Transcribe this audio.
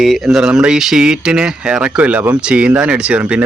എന്താ പറയുക, നമ്മുടെ ഈ ഷീറ്റിന് ഇറക്കമില്ല, അപ്പം ചീന്താൻ അടിച്ച് കയറും. പിന്നെ